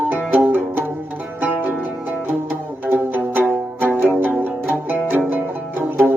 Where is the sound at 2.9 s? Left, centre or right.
Right.